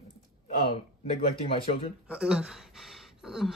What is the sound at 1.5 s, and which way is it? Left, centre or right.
Speech, centre.